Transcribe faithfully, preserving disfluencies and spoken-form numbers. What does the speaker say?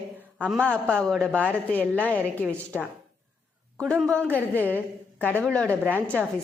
அம்மா அப்பாவோட பாரத்தை எல்லாம் இறக்கி வச்சுட்டான். குடும்பங்கிறது கடவுளோட பிரான்ச் ஆஃபீஸ்.